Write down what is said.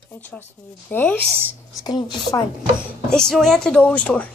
And trust me, this is going to be fun. This is only at the dollar store.